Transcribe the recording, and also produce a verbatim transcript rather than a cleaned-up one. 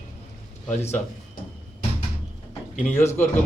హాజీ సాబ్, ఈ నియోజకవర్గం.